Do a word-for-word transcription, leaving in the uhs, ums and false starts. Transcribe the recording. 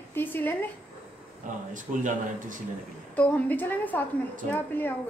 TC लेने। हाँ, school जाना है टीसी लेने के लिए। तो हम भी चलेंगे साथ में या आप ले आओगे?